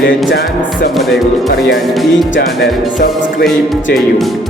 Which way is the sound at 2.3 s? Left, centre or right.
Left.